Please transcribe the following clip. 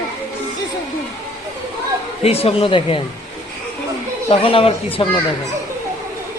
কি স্বপ্ন দেখেন? তখন আবার কি স্বপ্ন দেখেন?